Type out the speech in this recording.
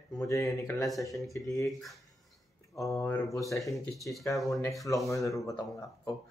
मुझे निकलना है सेशन के लिए एक, और वो सेशन किस चीज़ का है वो नेक्स्ट व्लॉग में ज़रूर बताऊंगा आपको।